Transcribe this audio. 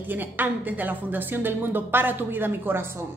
Tiene antes de la fundación del mundo para tu vida, mi corazón.